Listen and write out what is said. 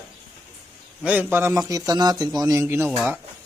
Ngayon, para makita natin kung ano yung ginawa,